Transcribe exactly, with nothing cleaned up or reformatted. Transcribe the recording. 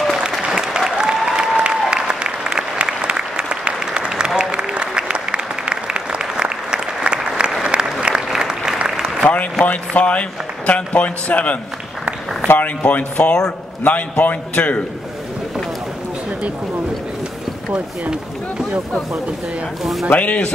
Firing point five, ten point seven. Firing point four, nine point two. Se Liikkuvan poikien joukkuepalkintojen jako on Ladies.